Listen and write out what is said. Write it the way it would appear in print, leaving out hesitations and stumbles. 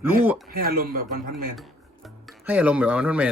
รู้ ให้อารมณ์แบบวันพันแมน ให้อารมณ์แบบวันพันแมน.